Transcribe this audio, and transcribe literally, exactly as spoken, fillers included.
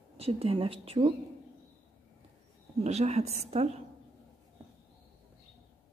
نشد هنا في الثوب، نرجع هاد السطر.